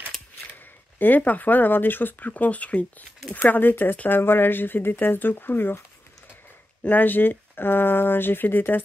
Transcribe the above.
Et parfois d'avoir des choses plus construites. Ou faire des tests. Là, voilà, j'ai fait des tests de couleurs. Là, j'ai fait des tests.